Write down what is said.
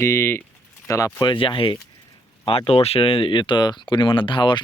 की त्याला फळ जे आहे 8 वर्ष येतं, कोणी म्हणा 10 वर्ष.